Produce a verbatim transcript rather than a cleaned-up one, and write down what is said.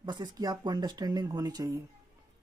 बस इसकी आपको अंडरस्टैंडिंग होनी चाहिए।